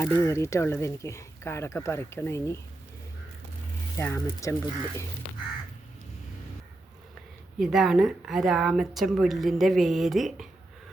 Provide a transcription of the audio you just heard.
കാട് കയറിയിട്ടുള്ളത് എനിക്ക് കാടൊക്കെ പറിക്കണം ഇനി. രാമച്ചം പുല്ല് ഇതാണ്. ആ രാമച്ചം പുല്ലിന്റെ വേര്.